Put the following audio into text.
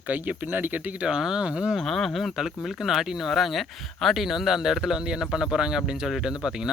கையை பின்னாடி கட்டிக்கிட்டு ஆ who ah who தழுக்கு மிழுக்குன்னு ஆட்டின்னு வராங்க. ஆட்டின்னு வந்து அந்த இடத்துல வந்து என்ன பண்ண போகிறாங்க அப்படின்னு சொல்லிட்டு வந்து பார்த்தீங்கன்னா.